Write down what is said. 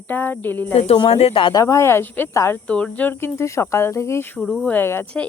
এটা daily life. তোমাদের দাদা ভাই আসবে, তার তোড়জোড় কিন্তু সকাল থেকেই শুরু হয়ে গেছে।